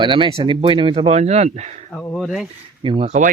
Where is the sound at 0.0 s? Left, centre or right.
Right.